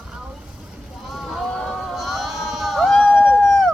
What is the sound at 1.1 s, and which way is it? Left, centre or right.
Sheep, centre.